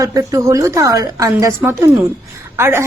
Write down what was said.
অল্প একটু হলুদ আর আন্দাজ মতো নুন। আর।